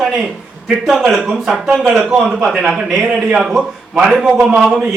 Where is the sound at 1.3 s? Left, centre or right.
Centre.